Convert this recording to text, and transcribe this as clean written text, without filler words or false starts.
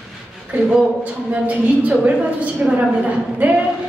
그리고 정면 뒤쪽을 봐주시기 바랍니다. 네.